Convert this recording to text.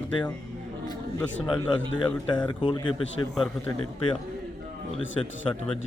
کردے آ، دسن والے دسدے آ وی ٹائر کھول کے پچھے برف تے ڈگ پیا، اوہدے سر چ سٹ وجی۔